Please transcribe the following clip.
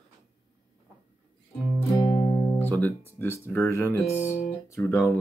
So that this version, it's two down.